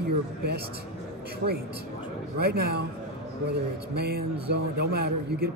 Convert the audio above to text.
Your best trait right now, whether it's man, zone, don't matter. You get.